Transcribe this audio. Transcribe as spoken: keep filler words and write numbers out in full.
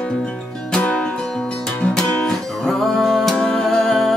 Run.